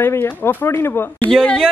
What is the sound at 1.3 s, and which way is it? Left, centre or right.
Speech, centre.